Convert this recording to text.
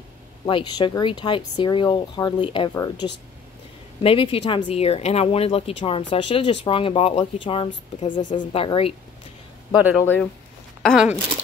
like sugary type cereal hardly ever. Just maybe a few times a year. And I wanted Lucky Charms, so I should have just sprung and bought Lucky Charms because this isn't that great. But it'll do.